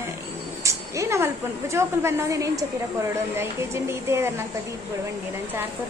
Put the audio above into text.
ಏನ ಮಲ್ಪುನ್ ಜೋಕುಲು ಬನ್ನೊಂದೇನು ಎಂಚ ಪಿರ ಕೊರಡು ಅಂದ ಈಗ ಜಿಂಡಿ ಈ ದೇವರ ನಲ್ಪ ದೀಪಗಳು ಬಂಡಿ ನಂಚ ಆರ್.